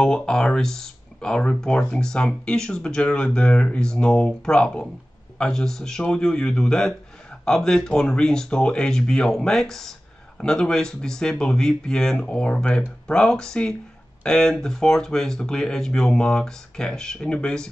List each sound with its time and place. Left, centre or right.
0.0 s speech: centre